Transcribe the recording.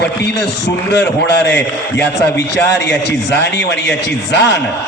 पटीनं सुंदर होणार आहे, याचा विचार, याची जाणीव आणि याची जाण.